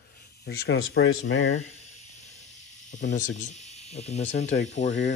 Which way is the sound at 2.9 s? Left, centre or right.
Left.